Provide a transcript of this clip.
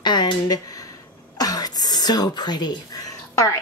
And oh, it's so pretty. All right.